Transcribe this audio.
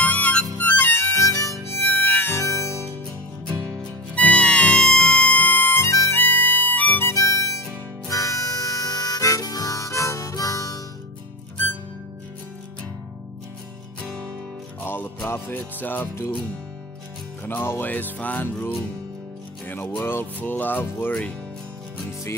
All the prophets of doom can always find room in a world full of worry and fear.